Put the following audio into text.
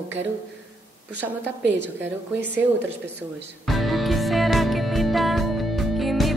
Eu quero puxar meu tapete, eu quero conhecer outras pessoas. O que será que me dá, que me